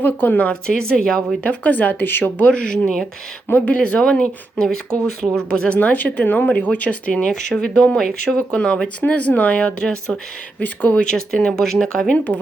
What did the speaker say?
Виконавця із заявою, де вказати, що боржник мобілізований на військову службу, зазначити номер його частини, якщо відомо. Якщо виконавець не знає адресу військової частини боржника, він повинен